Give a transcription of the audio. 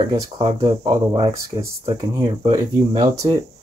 It gets clogged up, all the wax gets stuck in here. But if you melt it,